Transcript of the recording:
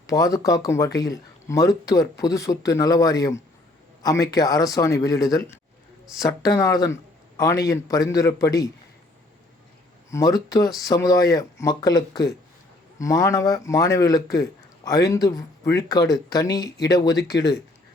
பாதுகாக்கும் வகையில் மருத்துவர் பொது சொத்து நலவாரியம் அமைக்க அரசாணை வெளியிடுதல். சட்டநாதன் ஆணையின் பரிந்துரைப்படி மருத்துவ சமுதாய மக்களுக்கு மாணவ மாணவிகளுக்கு 5 விழுக்காடு தனி இடஒதுக்கீடு.